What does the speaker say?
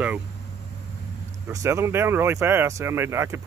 So they're settling down really fast. I mean, I could